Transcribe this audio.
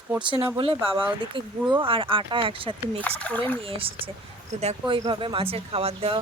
পড়ছে না বলে বাবা ওদিকে গুঁড়ো আর আটা একসাথে মিক্সড করে নিয়ে এসেছে। তো দেখো এইভাবে মাছের খাবার দেওয়া।